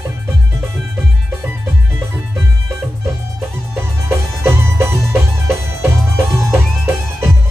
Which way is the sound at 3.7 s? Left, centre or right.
Right.